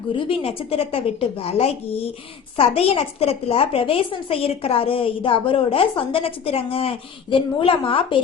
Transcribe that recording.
குருவின் நட்சத்திரத்தை விட்டு விலகி சதய நட்சத்திரத்துல பிரவேசம் செய்யிருக்கிறாரு. இது அவரோட சொந்த நட்சத்திரங்க. இதன் மூலமா